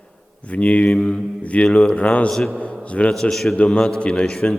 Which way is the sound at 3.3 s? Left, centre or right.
Centre.